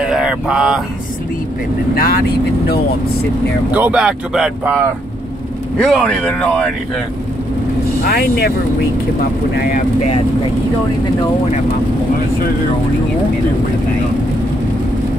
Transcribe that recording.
There, Pa. You'll be sleeping and not even know I'm sitting there. Go back to bed, Pa. You don't even know anything. I never wake him up when I have bad, but he don't even know when I'm up moaning and groaning in the middle of the night.